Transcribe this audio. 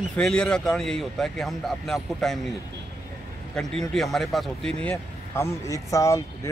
Failure का कारण यही होता है कि हम अपने आप को टाइम नहीं देते, कंटिन्यूटी हमारे पास होती नहीं है। हम एक साल, 1.5।